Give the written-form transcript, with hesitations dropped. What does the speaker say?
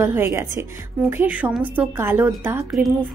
হয়ে গেছে, মুখের সমস্ত কালো দাগ রিমুভ।